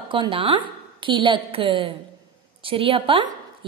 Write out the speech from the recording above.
பக்கம்தான் கிழக்கு. சரியாப்பா?